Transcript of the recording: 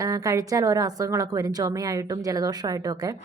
കഴിച്ചാൽ ഓരോ അസുഖങ്ങളൊക്കെ വരും, ചുമയായിട്ടും ജലദോഷമായിട്ടും ഒക്കെ.